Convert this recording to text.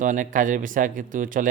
অনেক কাজের ভিসা কিন্তু চলে।